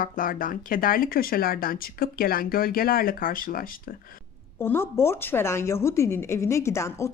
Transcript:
Sokaklardan, kederli köşelerden çıkıp gelen gölgelerle karşılaştı. Ona borç veren Yahudi'nin evine giden o.